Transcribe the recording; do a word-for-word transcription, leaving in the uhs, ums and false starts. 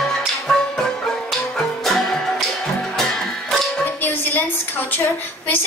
With New Zealand's culture, visit.